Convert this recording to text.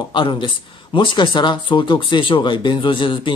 あるんです。もしかしたら双極性障害、ベンゾジアゼピン。